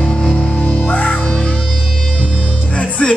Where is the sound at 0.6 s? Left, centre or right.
Left.